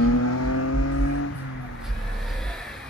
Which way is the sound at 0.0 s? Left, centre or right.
Left.